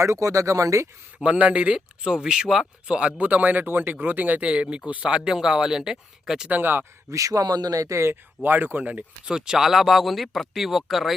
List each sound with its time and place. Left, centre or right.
0.0 s speech: right
1.2 s speech: right
4.4 s speech: right
5.1 s speech: centre
6.5 s speech: right
7.1 s speech: right
8.4 s speech: right
9.3 s speech: centre